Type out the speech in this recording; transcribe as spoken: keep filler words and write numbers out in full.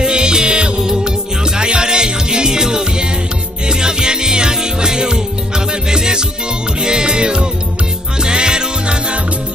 Iye o, yànká yọrẹ yànjẹ́ yé o, èmi ọ̀fẹ́ ní àríwẹ̀ o, àgbẹ̀bẹ̀ ní sùkúrú yé o, ọ̀nà ẹ̀rù nana o.